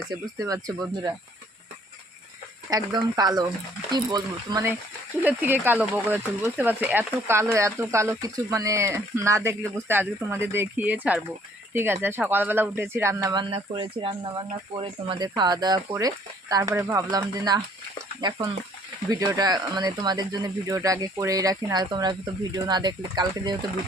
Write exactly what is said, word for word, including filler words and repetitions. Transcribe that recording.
বুঝতে পারছো বন্ধুরা, একদম কালো, কি বলবো মানে চুলের থেকে কালো বগলের চুল, বুঝতে পারছো? এত কালো, এত কালো, কিছু মানে না দেখলে বুঝতে। আজকে তোমাদের দেখিয়ে ছাড়বো, ঠিক আছে। সকালবেলা উঠেছি, রান্না বান্না করেছি, রান্না বান্না করে তোমাদের খাওয়া দাওয়া করে তারপরে ভাবলাম যে না, এখন ভিডিওটা মানে তোমাদের জন্য ভিডিওটা আগে করেই রাখি, না তোমরা তো ভিডিও না দেখলে, কালকে যেহেতু।